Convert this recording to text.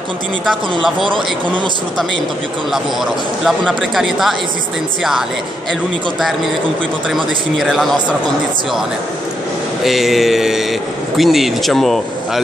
Continuità con un lavoro e con uno sfruttamento più che un lavoro, una precarietà esistenziale è l'unico termine con cui potremo definire la nostra condizione. E quindi, diciamo,